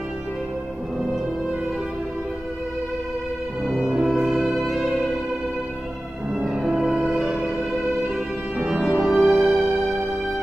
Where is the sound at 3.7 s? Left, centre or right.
Centre.